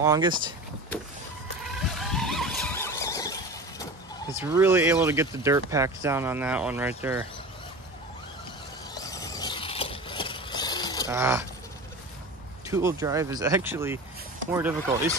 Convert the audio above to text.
Longest. It's really able to get the dirt packed down on that one right there. Two-wheel drive is actually more difficult. You